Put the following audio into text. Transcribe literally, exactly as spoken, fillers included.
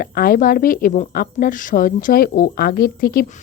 আয় বাড়বে এবং আপনার সঞ্চয় ও আগের থেকে।